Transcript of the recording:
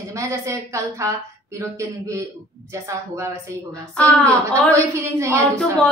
मैं जैसे कल था, पीरियड के दिन भी जैसा होगा वैसे ही होगा, सेम मतलब कोई फीलिंग्स नहीं है। और तो।